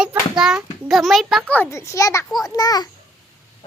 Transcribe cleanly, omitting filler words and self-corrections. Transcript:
Pa ka, gamay pa ko, siya dako na.